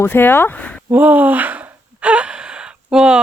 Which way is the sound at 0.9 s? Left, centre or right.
Right.